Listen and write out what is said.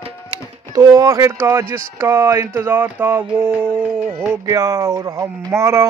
तो आखिरकार जिसका इंतज़ार था वो हो गया और हमारा।